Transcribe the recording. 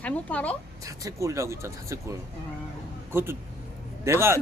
잘못 팔어? 자책골이라고 있잖아. 자책골. 그것도 내가.